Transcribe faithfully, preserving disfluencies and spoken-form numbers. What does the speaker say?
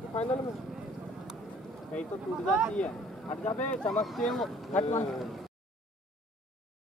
Final में कहीं तो टूट जाती है। हट जा बे, चमकती है वो, हट वहाँ।